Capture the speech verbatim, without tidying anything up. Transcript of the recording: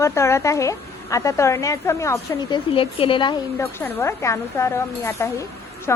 तळत आहे. आता तळण्याचं मी ऑप्शन इथे सिलेक्ट केलेलं आहे इंडक्शनवर, त्यानुसार मी आता ही.